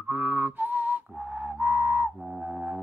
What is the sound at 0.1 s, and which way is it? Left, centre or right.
Whistling, right.